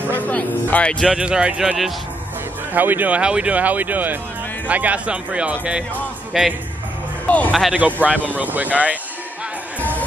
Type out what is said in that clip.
All right, judges, all right, judges. How we doing? How we doing? How we doing? I got something for y'all, okay? Okay. I had to go bribe them real quick, all right?